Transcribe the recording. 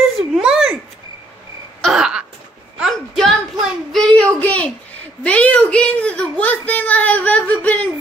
This month. I'm done playing video games. Video games is the worst thing I have ever been.